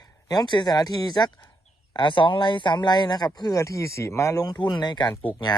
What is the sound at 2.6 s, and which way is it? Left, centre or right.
Speech, left.